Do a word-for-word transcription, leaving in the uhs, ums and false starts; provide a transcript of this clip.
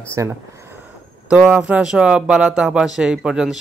লাগছে না। তো আপনারা সব ভালো থাকবা সেই পর্যন্ত।